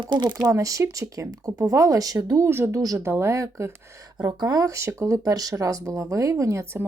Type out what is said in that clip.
Такого плана щипчики купувала ще дуже-дуже далеких роках, ще коли перший раз була в Ейвоні, це,